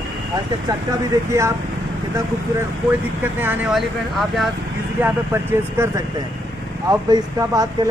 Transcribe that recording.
और इसका चक्का भी देखिए आप कितना खूबसूरत है, कोई दिक्कत नहीं आने वाली फ्रेंड, आप यहाँ इजीली यहाँ पे परचेज कर सकते हैं। अब इसका बात कर।